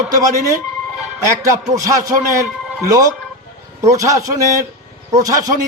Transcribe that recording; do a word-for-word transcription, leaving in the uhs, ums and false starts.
করতে পারিনি। একটা প্রশাসনের লোক, প্রশাসনের প্রশাসনিক।